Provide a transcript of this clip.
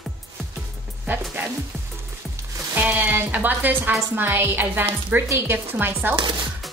That's good. And I bought this as my advanced birthday gift to myself.